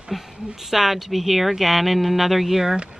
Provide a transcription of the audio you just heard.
It's sad to be here again in another year.